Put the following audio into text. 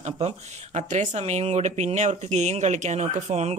അപ്പം അത്രയും സമയം കൂടെ പിന്നെ അവർക്ക് ഗെയിം കളിക്കാനും ഒക്കെ ഫോൺ.